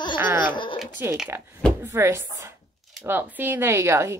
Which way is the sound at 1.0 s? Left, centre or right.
Right.